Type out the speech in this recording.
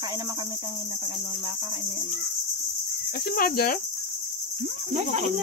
Kain naman kami kanina pag ano, makakain mo yung ano. Eh, si mother? Nakain.